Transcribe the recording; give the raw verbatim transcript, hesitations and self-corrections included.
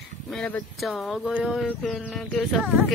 मेरा बच्चा आ गया है खेलने के सबके।